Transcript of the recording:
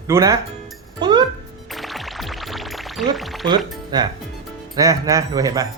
ดูนะปื๊ด ปื๊ดปื๊ดนะ นะนะดูเห็นไหม